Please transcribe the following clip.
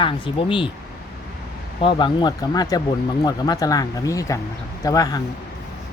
างสิบ่มี เพราะบางงวดก็มาแต่บน บางงวดก็มาแต่ล่างก็มีคือกันนะครับ แต่ว่าหัง